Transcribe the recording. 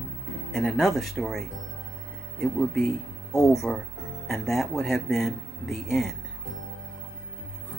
In another story, it would be over and that would have been the end.